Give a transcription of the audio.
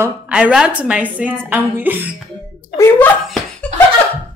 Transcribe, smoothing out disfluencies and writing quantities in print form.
I ran to my seat and we won.